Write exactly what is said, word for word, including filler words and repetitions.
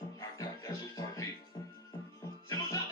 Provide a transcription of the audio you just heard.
Akatazufavi.